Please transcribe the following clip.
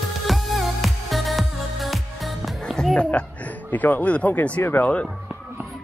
You come on, look at the pumpkins here, Belle, look.